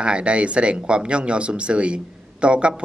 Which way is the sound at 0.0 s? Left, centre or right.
Right.